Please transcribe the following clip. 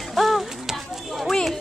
Ah, wi.